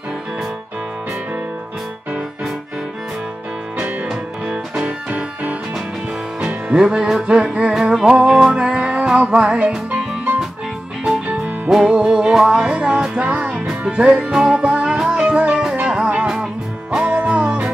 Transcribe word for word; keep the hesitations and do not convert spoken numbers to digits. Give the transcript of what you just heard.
Give me a ticket for an airplane. Oh, I ain't got time to take no bus. All along.